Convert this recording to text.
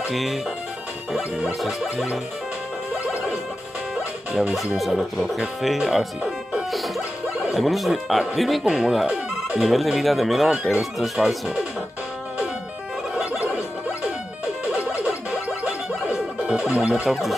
Que tenemos este. Ya vencimos al otro jefe. Ahora sí. Algunos tienen como un nivel de vida de Mega Man, pero esto es falso. Pero como Metal.